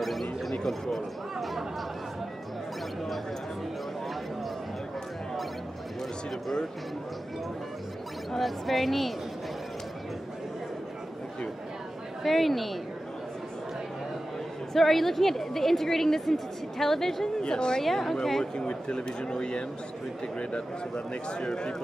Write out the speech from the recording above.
Any control. You want to see the bird? Oh, that's very neat. Thank you. Very neat. So are you looking at integrating this into televisions? Yes. Or yeah, okay. We're working with television OEMs to integrate that so that next year people